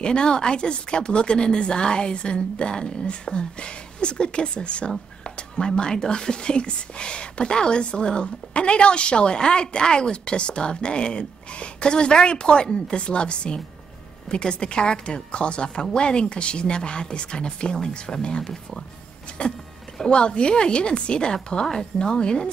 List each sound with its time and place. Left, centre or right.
0.0 s speech: left
20.1 s speech: left